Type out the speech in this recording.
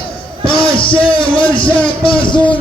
500 वर्षापासून.